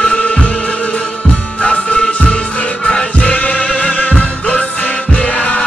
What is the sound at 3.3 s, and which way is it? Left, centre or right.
Music, left.